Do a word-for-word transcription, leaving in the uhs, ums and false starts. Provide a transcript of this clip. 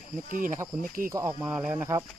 นิกกี้นะครับ คุณนิกกี้ก็ออกมาแล้วนะครับ